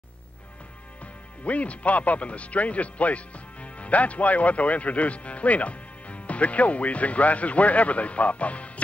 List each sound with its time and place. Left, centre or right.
1.4 s speech: left